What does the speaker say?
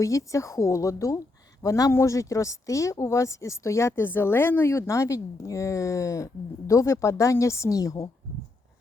Боїться холоду, вона може рости у вас і стояти зеленою навіть до випадання снігу.